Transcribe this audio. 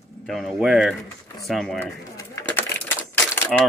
Don't know where. Somewhere. All